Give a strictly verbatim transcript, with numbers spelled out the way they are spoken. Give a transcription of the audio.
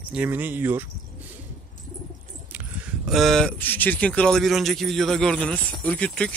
Yemini yiyor. Ee, şu çirkin kralı bir önceki videoda gördünüz. Ürküttük.